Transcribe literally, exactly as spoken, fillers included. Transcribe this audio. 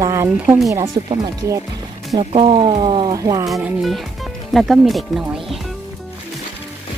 ร้านพวกนี้นะซูเปอร์มาร์เก็ตแล้วก็ร้านอันนี้ แล้วก็มีเด็กน้อย